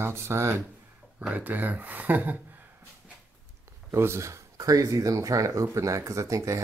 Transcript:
Outside, right there. It was crazy them trying to open that because I think they